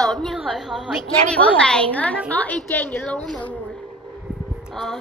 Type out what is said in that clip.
Như hồi trước đi Việt Nam có là bảo tàng á, nó có y chang vậy luôn á mọi người.